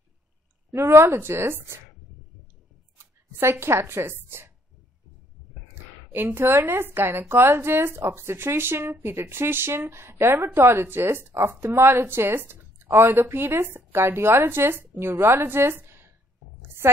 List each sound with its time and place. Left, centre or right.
0.7 s speech: right
3.0 s a woman's voice: right
6.2 s a woman's voice: right